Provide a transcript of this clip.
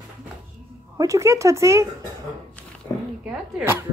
What'd you get, Tootsie? What you got there,